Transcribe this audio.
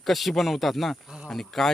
कशी बनवतात ना आणि काय.